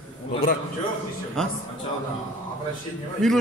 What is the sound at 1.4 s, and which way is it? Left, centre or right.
Speech, centre.